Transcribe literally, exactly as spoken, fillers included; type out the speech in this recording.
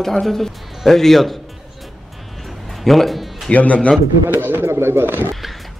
تعال تعال. إيش اياد؟ يلا يا بدنا بدنا ناكل كيك هلا، بعدين تلعب بالايباد.